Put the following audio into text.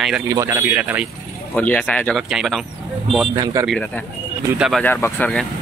इधर, क्योंकि बहुत ज़्यादा भीड़ रहता है भाई। और ये ऐसा है जगह क्या ही बताऊँ, बहुत भयंकर भीड़ रहता है। जूता बाजार बक्सर के।